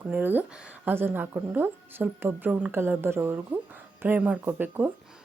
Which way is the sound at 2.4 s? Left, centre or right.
Right.